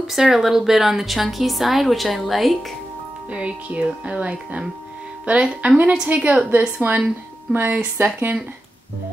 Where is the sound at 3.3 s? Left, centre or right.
Right.